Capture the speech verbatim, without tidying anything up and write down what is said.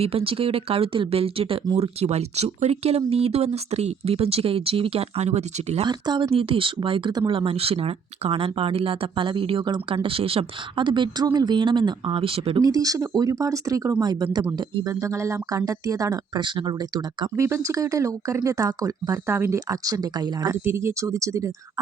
വിപഞ്ചികയുടെ കഴുത്തിൽ ബെൽറ്റിട്ട് മുറുക്കി വലിച്ചു. ഒരിക്കലും നീതു എന്ന സ്ത്രീ വിപഞ്ചികയെ ജീവിക്കാൻ അനുവദിച്ചിട്ടില്ല. ഭർത്താവ് നിതീഷ് വൈകൃതമുള്ള മനുഷ്യനാണ്. കാണാൻ പാടില്ലാത്ത പല വീഡിയോകളും കണ്ട ശേഷം അത് ബെഡ്റൂമിൽ വേണമെന്ന് ആവശ്യപ്പെടും. നിതീഷിന് ഒരുപാട് സ്ത്രീകളുമായി ബന്ധമുണ്ട്. ഈ ബന്ധങ്ങളെല്ലാം കണ്ടെത്തിയതാണ് പ്രശ്നങ്ങളുടെ തുടക്കം. വിപഞ്ചികയുടെ ലോക്കറിന്റെ താക്കോൽ ഭർത്താവിന്റെ അച്ഛന്റെ കയ്യിലാണ്. അത് തിരികെ ചോദിച്ചതിന്.